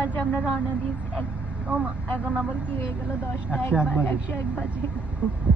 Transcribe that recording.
আমরা রওনা দিয়েছি। এখন আবার কি হয়ে গেল, 10টা 101 বাজে। 101 বাজে।